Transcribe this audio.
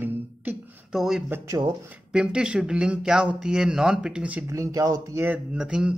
ठीक, तो ये बच्चों प्रीएम्प्टिव शेड्यूलिंग क्या होती है, non preemptive scheduling क्या होती है, नथिंग।